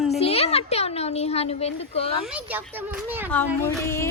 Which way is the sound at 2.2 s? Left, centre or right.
Centre.